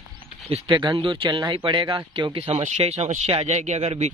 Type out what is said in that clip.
इस पे घन दूर चलना ही पड़ेगा, क्योंकि समस्या ही समस्या आ जाएगी अगर बीच।